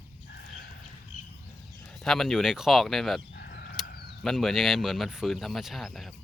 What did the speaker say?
ถ้ามันอยู่ในคอกเนี่ยแบบ มันเหมือนยังไงเหมือนมันฝืนธรรมชาตินะครับ